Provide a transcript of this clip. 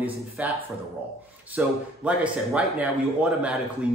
isn't fat for the role. So, like I said, right now we automatically